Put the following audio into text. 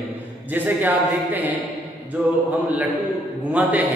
जैसे कि आप देखते हैं जो हम लट्टू घुमाते हैं।